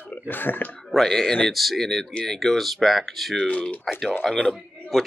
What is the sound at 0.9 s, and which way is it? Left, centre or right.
Speech, centre.